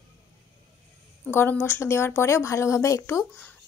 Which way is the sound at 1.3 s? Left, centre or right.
Left.